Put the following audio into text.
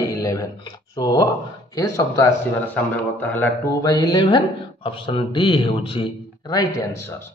11। Show ଏ ଶବ୍ଦ ଆସିବାର ସମ୍ଭାବ୍ୟତା ହେଲା 2/11। ଅପସନ୍ ଡି ହେଉଛି ରାଇଟ୍ ଆନ୍ସର୍।